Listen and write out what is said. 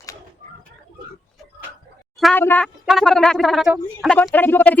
High বন্ধুরা, কেমন আছো তোমরা? আশা করি সবাই ভালো আছো। আমরা এখন এখানে ভিডিও করতে এসেছি।